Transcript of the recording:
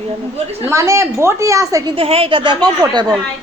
মানে বটি আছে কিন্তু হ্যাঁ এটা দেখ কমফোর্টেবল।